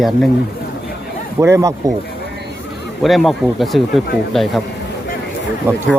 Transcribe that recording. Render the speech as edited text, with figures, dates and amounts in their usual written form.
100,000ผู้ได้มักปลูก ผู้ได้มักปลูกก็ซื้อไปปลูกได้ครับ บักทั่ว